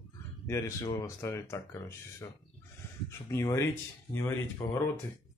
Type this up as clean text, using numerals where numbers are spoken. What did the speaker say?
Я решил его оставить так, короче, все. Чтобы не варить повороты.